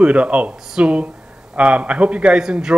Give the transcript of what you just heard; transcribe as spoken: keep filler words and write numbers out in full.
Further out. So um, I hope you guys enjoy.